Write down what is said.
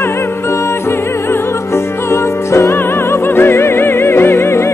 The hill of Calvary.